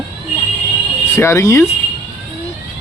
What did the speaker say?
Sharing is.